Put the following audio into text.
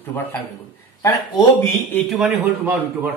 Over 5 হৈ গ'ল। তাৰমানে OB এইটো মানে হ'ল তোমাৰ ৰুট অভাৰ।